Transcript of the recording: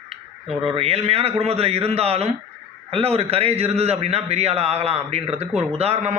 ஒரு ஒரு ஏழ்மையான குடும்பத்தில் இருந்தாலும் நல்ல ஒரு கரேஜ் இருந்தது அப்படின்னா பெரிய ஆளாக ஆகலாம் அப்படின்றதுக்கு ஒரு உதாரணமாக.